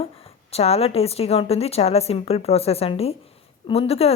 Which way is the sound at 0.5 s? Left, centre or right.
Left.